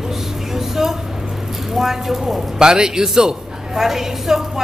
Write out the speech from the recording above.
Yusof Muar Johor. Farid Yusof. Farid Yusof.